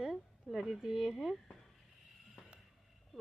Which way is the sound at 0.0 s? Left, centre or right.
Centre.